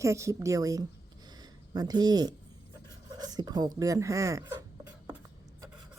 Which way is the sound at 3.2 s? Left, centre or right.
Centre.